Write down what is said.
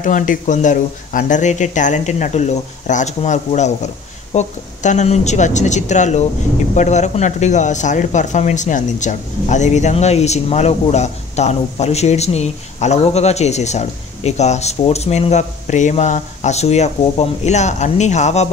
అటువంటి కొందరు under rated talented నటుల్లో Raj Kumar కూడా ఒకరు. తన నుంచి వచ్చిన చిత్రాల్లో ఇప్పటి వరకు నటుడిగా సాలిడ్ పర్ఫార్మెన్స్ని అందించాడు. అదేవిధంగా ఈ సినిమాలో కూడా తాను పలు షేడ్స్ని అలవోకగా చేసేశాడు. ఇక స్పోర్ట్స్ మెన్గా ప్రేమ, అసూయ, కోపం ఇలా అన్ని హావభావాలు.